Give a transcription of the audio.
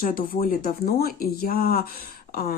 Вже доволі давно, і я.